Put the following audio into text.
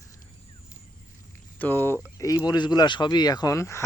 তো এই মরিচগুলা সবই এখন।